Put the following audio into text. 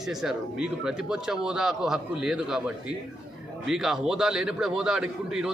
చేశారు. మీకు ప్రతిపక్ష హోదాకు హక్కు లేదు కాబట్టి మీకు ఆ హోదా లేనప్పుడే హోదా అడుక్కుంటూ ఈరోజు.